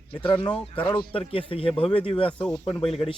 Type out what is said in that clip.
मित्रांनो, कराड उत्तर केसरी हे भव्य दिव्य असं ओपन बैलगाडी.